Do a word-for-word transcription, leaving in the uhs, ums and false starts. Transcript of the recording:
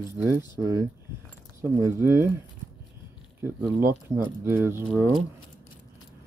There, so somewhere there. Get the lock nut there as well.